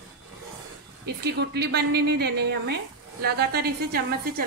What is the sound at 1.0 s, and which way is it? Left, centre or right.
A woman's voice, right.